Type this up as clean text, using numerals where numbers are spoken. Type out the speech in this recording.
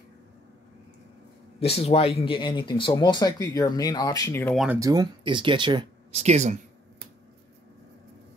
This is why you can get anything. So most likely your main option you're going to want to do is get your Schism.